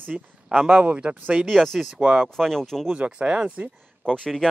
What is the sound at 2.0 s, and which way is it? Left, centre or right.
Speech, right.